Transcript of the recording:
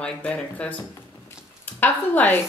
Like better, because I feel like